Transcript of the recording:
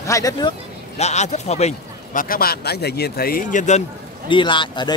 Hai đất nước đã rất hòa bình và các bạn đã thể nhìn thấy nhân dân đi lại ở đây.